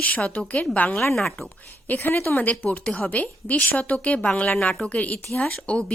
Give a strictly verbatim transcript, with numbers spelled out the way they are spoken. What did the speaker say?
শতকের বাংলা নাটক। এখানে তোমাদের পড়তে হবে বিশ শতকে বাংলা নাটকের ইতিহাস ও।